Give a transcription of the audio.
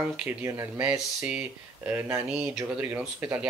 Anche Lionel Messi, Nani, giocatori che non sono italiani.